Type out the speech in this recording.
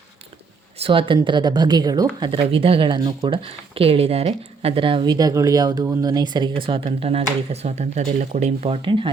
ಸ್ವಾತಂತ್ರ್ಯದ ಬಗೆಗಳು, ಅದರ ವಿಧಗಳನ್ನು ಕೂಡ ಕೇಳಿದ್ದಾರೆ. ಅದರ ವಿಧಗಳು ಯಾವುದು? ಒಂದು ನೈಸರ್ಗಿಕ ಸ್ವಾತಂತ್ರ್ಯ, ನಾಗರಿಕ ಸ್ವಾತಂತ್ರ್ಯ, ಅದೆಲ್ಲ ಕೂಡ ಇಂಪಾರ್ಟೆಂಟ್.